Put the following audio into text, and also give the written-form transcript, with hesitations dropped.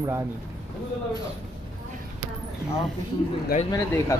रहा नहीं। गाइस मैंने देखा।